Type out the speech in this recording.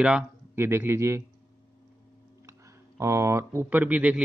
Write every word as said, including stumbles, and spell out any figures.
ये देख लीजिए, और ऊपर भी देख लीजिए।